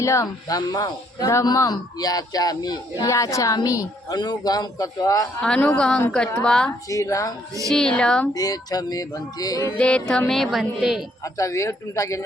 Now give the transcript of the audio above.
धम्मं. धम्मं. याचामी. याचामी. अनुगम कत्वा. अनुगहं कत्वा. शीलं. शीलं. देथ मे भन्ते. देथ मे भन्ते. आता वेळ तुमचा गेला.